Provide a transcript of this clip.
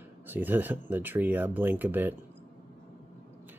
See the tree blink a bit.